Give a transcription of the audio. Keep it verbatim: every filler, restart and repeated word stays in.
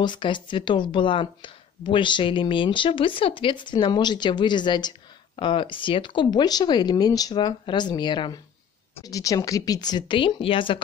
Плоскость цветов была больше или меньше, вы, соответственно, можете вырезать э, сетку большего или меньшего размера. Прежде чем крепить цветы, я закрою.